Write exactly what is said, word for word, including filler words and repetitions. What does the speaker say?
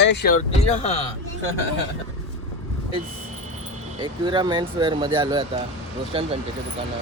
शर्ती हा. Ekvira men's wear मध्ये आलोय आता रोशन संटेच्या दुकानात.